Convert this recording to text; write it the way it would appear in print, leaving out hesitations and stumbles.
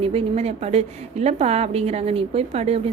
நீ போய் நிம்மதியாக படு. இல்லைப்பா அப்படிங்கிறாங்க. நீ போய் படு அப்படின்னு.